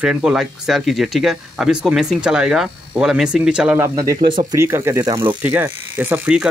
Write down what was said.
Friend को like share कीजिए, ठीक है। अभी इसको मैसिंग चलाएगा, वो वाला मैसिंग भी चला आपने देख लो, ये सब फ्री करके देते हैं हम लोग, ठीक है। ये सब फ्री कर।